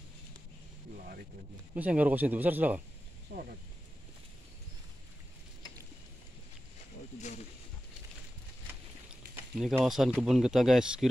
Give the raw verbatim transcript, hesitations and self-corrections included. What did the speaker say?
Lari tu anjing. Masih yang garu itu besar sudah kah? Besar lagi. Oh, itu jari. Ini kawasan kebun getah guys.